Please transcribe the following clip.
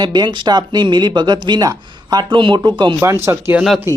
Bank સ્ટાફની મિલીભગત વિના આટલું મોટું કૌભાંડ શક્ય નથી.